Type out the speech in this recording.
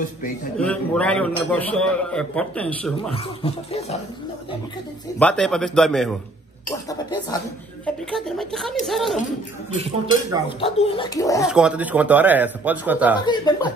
E, Muralha, o negócio é potência, irmão. Bate aí pra ver se dói mesmo. Poxa, tá pesado. É brincadeira, mas tem camiseta não. Desconta aí, galo. Tá doendo aqui, ué. Desconta, desconta, a hora é essa. Pode descontar.